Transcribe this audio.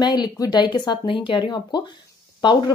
मैं liquid die के साथ नहीं कह रही हूँ आपको, पाउडर।